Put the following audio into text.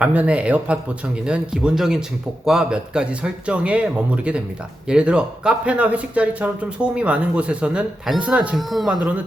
반면에 에어팟 보청기는 기본적인 증폭과 몇 가지 설정에 머무르게 됩니다. 예를 들어 카페나 회식 자리처럼 좀 소음이 많은 곳에서는 단순한 증폭만으로는